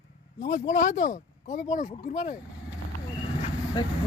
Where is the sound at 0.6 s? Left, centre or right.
Left.